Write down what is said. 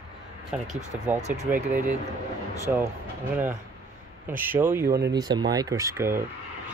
Kind of keeps the voltage regulated. So I'm gonna show you underneath the microscope.